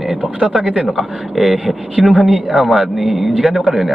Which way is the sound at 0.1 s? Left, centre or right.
Right.